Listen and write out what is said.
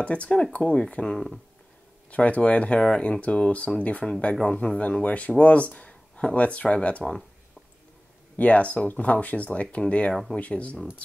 It's kind of cool, you can try to add her into some different background than where she was. Let's try that one. Yeah, so now she's like in the air, which isn't